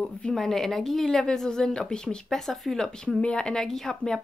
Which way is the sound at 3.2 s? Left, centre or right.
Left.